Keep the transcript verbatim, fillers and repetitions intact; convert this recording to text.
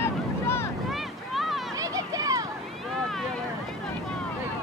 Take it down.